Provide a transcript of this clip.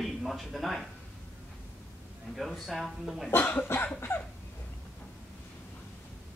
Much of the night and go south in the winter.